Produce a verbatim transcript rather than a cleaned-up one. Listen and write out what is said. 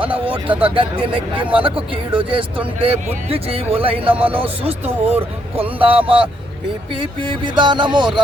మన ఓట్లతో గద్దెనెక్కి మనకు కీడు చేస్తుంటే బుద్ధిజీవులైన మనం చూస్తూ ఊరు కొందామా? పీపీపీ విధానము.